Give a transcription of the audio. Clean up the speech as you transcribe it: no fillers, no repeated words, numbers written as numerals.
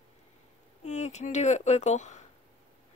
You can do it, Wiggle.